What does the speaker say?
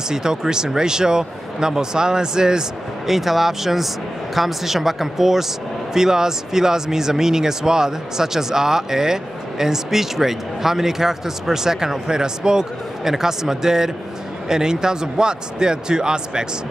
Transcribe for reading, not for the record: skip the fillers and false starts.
See talk listen ratio, number of silences, interruptions, conversation back and forth, fillers. Fillers means a meaningless word, such as ah, eh, and speech rate, how many characters per second operator spoke and the customer did. And in terms of what, there are two aspects.